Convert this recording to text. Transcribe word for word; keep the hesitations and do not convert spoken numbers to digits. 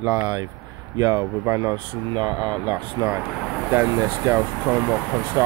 Live. Yo, we went on some night out last night. Then this girl's come up and started.